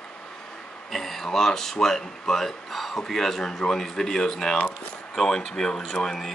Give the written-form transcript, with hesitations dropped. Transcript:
And a lot of sweating, but I hope you guys are enjoying these videos now. Going to be able to join.